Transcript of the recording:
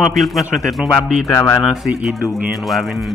Anpil, pran swen tèt nou, pa bliye travay lan se ede w gen, nou pa vin.